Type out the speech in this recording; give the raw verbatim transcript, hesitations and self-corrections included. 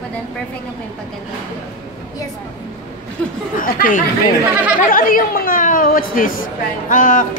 Then perfect na po yung pagkanta. Yes po. Okay. Pero ano yung mga, what's this? Ah,